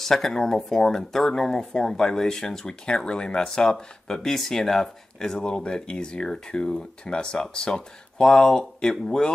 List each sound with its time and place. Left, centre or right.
0.0 s speech: centre